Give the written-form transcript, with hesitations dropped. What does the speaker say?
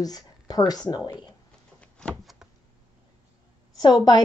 personally. So by